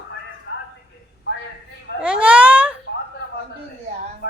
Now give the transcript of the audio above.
ஏங்க?